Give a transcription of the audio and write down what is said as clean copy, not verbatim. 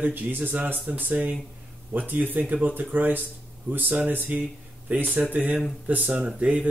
Jesus asked them, saying, "What do you think about the Christ? Whose son is he?" They said to him, "The son of David."